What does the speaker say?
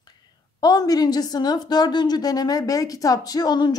11. sınıf 4. deneme B kitapçığı 10.